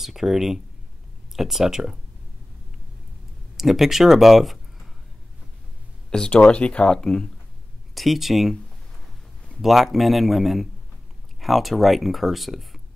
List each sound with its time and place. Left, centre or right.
0.0 s speech: centre
3.5 s speech: centre
6.0 s speech: centre
7.9 s speech: centre
9.6 s speech: centre